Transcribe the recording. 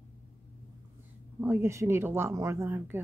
Well, I guess you need a lot more than I've got.